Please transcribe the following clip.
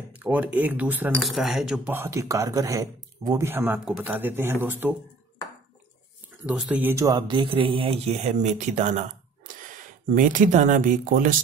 और एक दूसरा नुस्खा है जो बहुत ही कारगर है, वो भी हम आपको बता देते हैं दोस्तों। दोस्तों ये जो आप देख रहे हैं ये है मेथी दाना। मेथी दाना भी।